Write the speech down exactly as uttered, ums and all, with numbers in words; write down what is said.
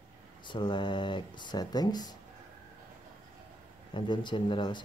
Select settings and then general.